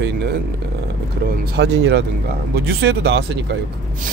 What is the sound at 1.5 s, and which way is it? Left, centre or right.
Speech, right.